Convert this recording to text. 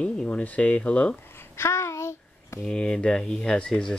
You want to say hello? Hi. And he has his